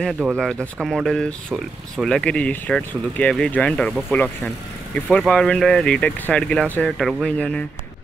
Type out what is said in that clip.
है 2010 का मॉडल, 16 की registered, Suzuki Every joint turbo full option. ये 4 पावर विंडो है, रीटेक साइड गिलास है, टर्बो इंजन है।